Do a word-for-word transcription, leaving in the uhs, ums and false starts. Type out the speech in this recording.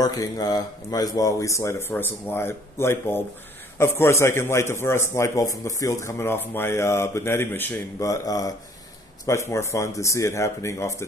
Working, uh, I might as well at least light a fluorescent light, light bulb. Of course, I can light the fluorescent light bulb from the field coming off of my uh, Bonetti machine, but uh, it's much more fun to see it happening off the